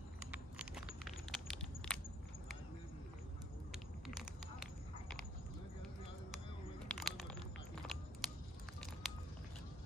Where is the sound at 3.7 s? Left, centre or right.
Centre.